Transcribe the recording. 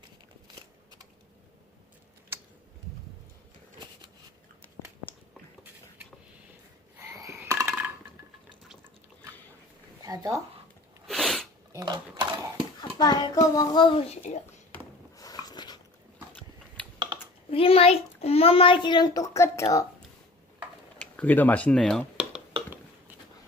자죠? 이렇게. 아빠 이거 먹어보세요. 우리 맛, 엄마 맛이랑 똑같죠? 그게 더 맛있네요.